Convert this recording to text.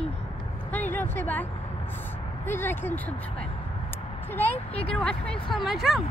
Honey, don't say bye. Please like and subscribe. Today, you're gonna watch me fly my drone.